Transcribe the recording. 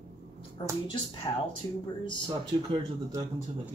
Are we just pal tubers? Top two cards of the deck into the